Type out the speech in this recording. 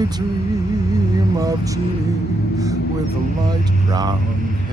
Dream of Jeannie with the light brown.